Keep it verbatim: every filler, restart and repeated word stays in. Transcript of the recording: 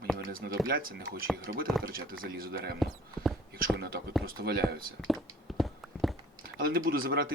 Мені вони знадобляться, не хочу їх робити, втрачати залізо даремно, якщо вони так от просто валяються. Але не буду забирати.